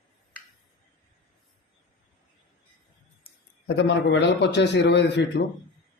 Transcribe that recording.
అయితే మనకు వెడల్పు వచ్చేసి 25 ఫీట్లు.